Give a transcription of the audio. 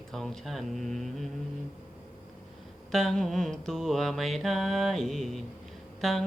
ของฉัน ตั้งตัวไม่ได้ ตั้ง